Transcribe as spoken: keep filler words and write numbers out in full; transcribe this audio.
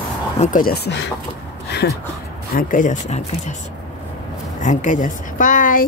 안 꺼졌어. 안 꺼졌어. 안 꺼졌어. 안 꺼졌어. Bye.